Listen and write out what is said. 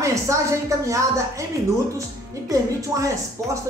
A mensagem é encaminhada em minutos e permite uma resposta